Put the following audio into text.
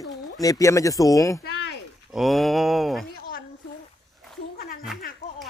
สูง เนเปียมันจะสูง ใช่ โอ้ อันนี้อ่อนสูงสูงขนาดไหนหักก็อ่อน